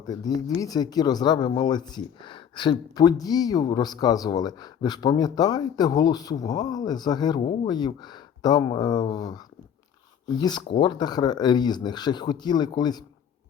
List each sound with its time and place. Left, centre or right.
0.0 s speech: centre